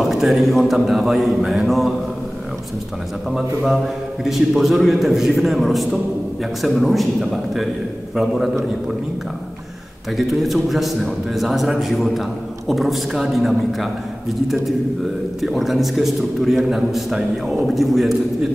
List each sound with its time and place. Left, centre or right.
0.0 s a man's voice: centre
3.3 s a man's voice: centre
10.1 s a man's voice: centre
15.4 s a man's voice: centre